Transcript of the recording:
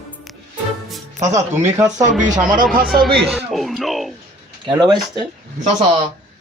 চাচা, তুমি খাচ্ছাও বিষ, আমারও খাচ্ছাও বিষ। কেন বাইসতে? চাচা।